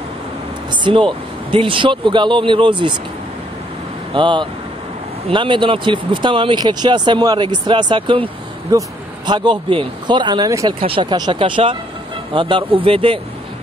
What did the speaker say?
Сино Дилшод, уголовный розыск. Намедонам, гуфтам, ҳамин хел чи ҳаста, мо регистрация кун. Гуфт, пагоҳ биен. Кор анами хел каша, каша, каша дар УВД.